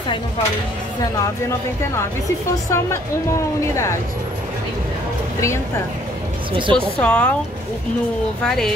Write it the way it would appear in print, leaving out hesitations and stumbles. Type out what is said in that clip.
Sai no valor de R$19,99. E se for só uma unidade? 30. Se for só no varejo.